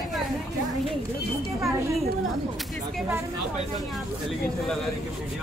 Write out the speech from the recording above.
किसके बारे में बोल रही हैं आप? एलिगेशन लगा रही कि मीडिया।